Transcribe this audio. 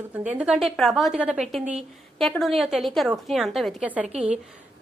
ఎందుకంటే ప్రభావతి కదా పెట్టింది, ఎక్కడున్నాయో తెలియక రోహిణి అంతా వెతికేసరికి.